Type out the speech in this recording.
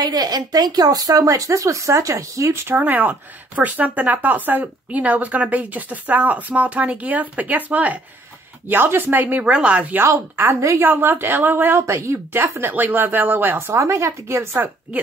And thank y'all so much. This was such a huge turnout for something I thought so, you know, was going to be just a small, tiny gift. But guess what? Y'all just made me realize I knew y'all loved LOL, but you definitely love LOL. So I may have to get